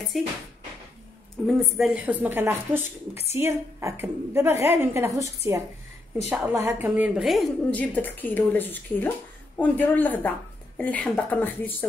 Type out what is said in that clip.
بالنسبة للحوت ما كناخذوش كثير هكا، دابا غالي ما كناخذوش كثير. ان شاء الله هكا منين نبغيه نجيب داك الكيلو ولا 2 كيلو ونديرو للغدا. اللحم باقا ما خديتش.